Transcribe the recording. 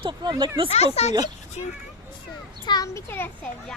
Toplam bak nasıl kokluyor. Küçük. Tam bir kere seveceğim.